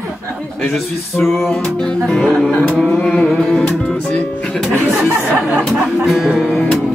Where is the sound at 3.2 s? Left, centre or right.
Centre.